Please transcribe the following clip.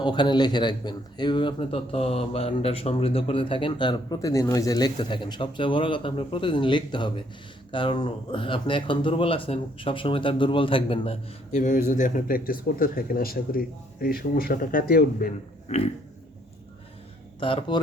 ওখানে লিখে রাখবেন। এইভাবে আপনি তথ্য ভান্ডার সমৃদ্ধ করতে থাকেন আর প্রতিদিন ওই যে লিখতে থাকেন। সবচেয়ে বড় কথা, আপনি প্রতিদিন লিখতে হবে, কারণ আপনি এখন দুর্বল আছেন, সবসময় তার দুর্বল থাকবেন না। এভাবে যদি আপনি প্র্যাকটিস করতে থাকেন, আশা করি এই সমস্যাটা কাটিয়ে উঠবেন। তারপরে।